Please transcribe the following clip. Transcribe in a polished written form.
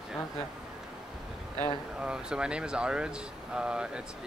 Okay. So my name is Aruj. It's